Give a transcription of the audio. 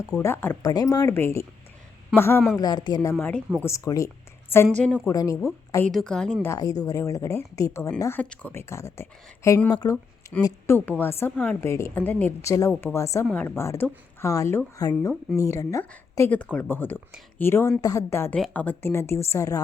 ಕೂಡ ಅರ್ಪಣೆ ಮಾಡಬೇಡಿ. ಮಹಾಮಂಗಳಾರತಿಯನ್ನು ಮಾಡಿ ಮುಗಿಸ್ಕೊಳ್ಳಿ. ಸಂಜೆನೂ ಕೂಡ ನೀವು 5:15ರಿಂದ 5:30 ಒಳಗಡೆ ದೀಪವನ್ನು ಹಚ್ಕೋಬೇಕಾಗತ್ತೆ. ಹೆಣ್ಮಕ್ಳು ನಿಟ್ಟು ಉಪವಾಸ ಮಾಡಬೇಡಿ, ಅಂದರೆ ನಿರ್ಜಲ ಉಪವಾಸ ಮಾಡಬಾರ್ದು. ಹಾಲು, ಹಣ್ಣು, ನೀರನ್ನು ತೆಗೆದುಕೊಳ್ಬಹುದು. ಇರೋಂತಹದ್ದಾದರೆ ಅವತ್ತಿನ ದಿವಸ.